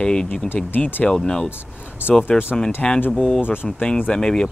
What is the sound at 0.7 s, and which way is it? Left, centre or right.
Speech, left.